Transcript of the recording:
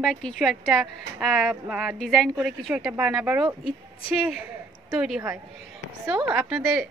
বা কিছু একটা ডিজাইন করে কিছু একটা বানাবারও ইচ্ছে তৈরি হয়। সো আপনাদের।